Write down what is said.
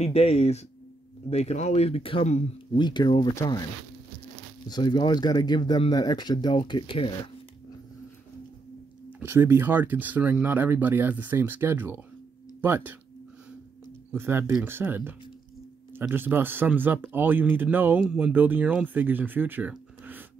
Days, they can always become weaker over time. So you've always got to give them that extra delicate care. Which may be hard considering not everybody has the same schedule. But, with that being said, that just about sums up all you need to know when building your own figures in future.